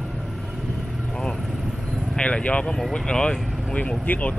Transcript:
Hay là do có một rồi nguyên một chiếc ô.